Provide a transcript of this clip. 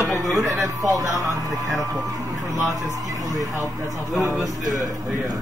Balloon and then fall down onto the catapult, which would launch us equally how that's how far. Let's do it again.